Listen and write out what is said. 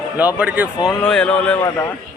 లోపలికి ఫోన్లు ఎలవలేవట.